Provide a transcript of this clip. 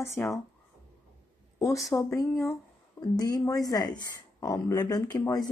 Assim, ó, o sobrinho de Moisés. Ó, lembrando que Moisés